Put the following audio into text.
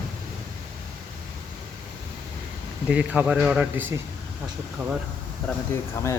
দেখি খাবারের অর্ডার দিছি, আসুক খাবার। আর আমি দিকে ঘামে।